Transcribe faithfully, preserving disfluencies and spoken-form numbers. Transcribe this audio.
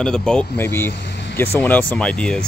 Under the boat, maybe give someone else some ideas.